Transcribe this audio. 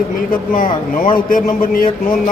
મિલકતમાં 9913 નંબરની એક નોંધ.